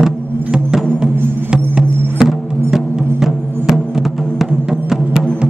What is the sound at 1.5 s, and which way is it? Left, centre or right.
Music, centre.